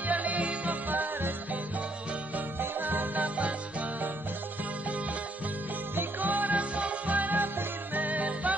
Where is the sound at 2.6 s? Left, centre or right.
Right.